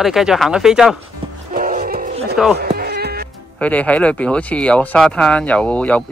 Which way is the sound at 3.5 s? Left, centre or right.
Centre.